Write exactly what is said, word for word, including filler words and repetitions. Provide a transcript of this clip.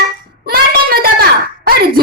മണ്ടൻ മുത്തപ്പ ഒരു.